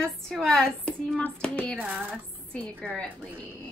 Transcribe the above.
This to us. He must hate us secretly.